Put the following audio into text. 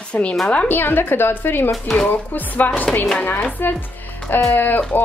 Sam imala. I onda kad otvorimo fioku, svašta ima nazad.